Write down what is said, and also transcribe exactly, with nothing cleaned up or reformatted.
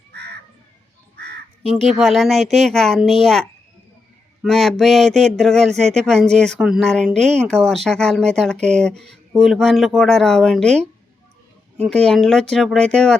ఇంక ఈ పొలాన్ని అయితే ఇక అన్నయ్య మా అబ్బాయి అయితే ఇద్దరు కలిసి అయితే పని చేసుకుంటున్నారండి. ఇంకా వర్షాకాలం అయితే వాళ్ళకి కూలి పనులు కూడా రావండి. ఇంకా ఎండలు వచ్చినప్పుడు అయితే.